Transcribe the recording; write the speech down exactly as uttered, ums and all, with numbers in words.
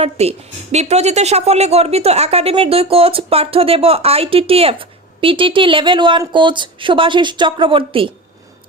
বিপ্রজিতের সাফল্যে গর্বিত একাডেমির দুই coach Parthadev, I T T F P T T level one coach Subhashis Chakraborty.